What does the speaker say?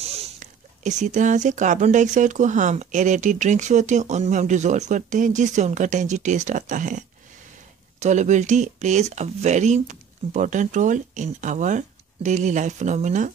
इसी तरह से कार्बन डाइऑक्साइड को हम एरेटेड ड्रिंक्स जो होते हैं उनमें हम डिजोल्व करते हैं, जिससे उनका टेंजी टेस्ट आता है। Solubility plays a very important role in our daily life phenomena.